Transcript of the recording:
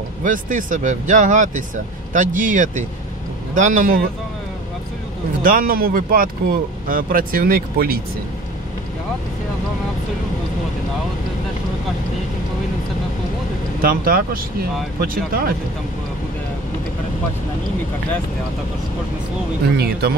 Вести себе, вдягатися та діяти Я з вами абсолютно в даному випадку працівник поліції. Вдягатися я з вами абсолютно згоден, а от те, що ви кажете, як він повинен себе поводити, ну, Там також є. А Почитайте. як може там буде бути передбачена міміка, жести, а також кожне слово і кожне Ні, тому.